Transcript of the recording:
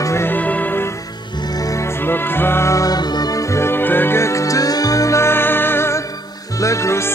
Hívlak, várlak, rettegek tőled, legrosszabb.